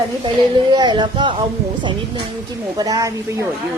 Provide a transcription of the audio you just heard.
อันนี้ไปเรื่อยๆ แล้วก็เอาหมูใส่นิดนึงกินหมูก็ได้มีประโยชน์อยู่